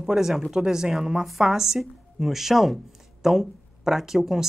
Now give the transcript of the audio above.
Por exemplo, estou desenhando uma face no chão, então para que eu consiga